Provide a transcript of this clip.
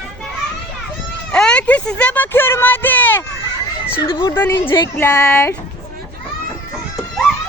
Öykü, size bakıyorum, hadi. Şimdi buradan inecekler.